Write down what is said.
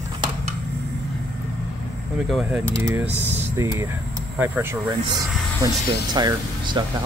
Let me go ahead and use the high pressure rinse the tire stuff out.